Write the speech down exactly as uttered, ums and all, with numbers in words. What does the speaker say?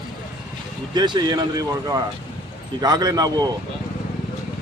ಉದ್ದೇಶ ಏನಂದ್ರೆ, ಇವಾಗ ಈಗಾಗಲೇ ನಾವು.